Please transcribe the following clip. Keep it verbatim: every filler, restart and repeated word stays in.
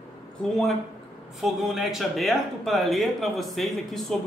Com a Fogão Net aberto para ler para vocês aqui sobre